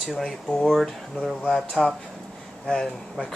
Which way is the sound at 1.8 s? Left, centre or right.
Centre.